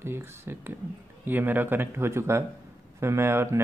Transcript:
एक सेकेंड, ये मेरा कनेक्ट हो चुका है। फिर मैं और।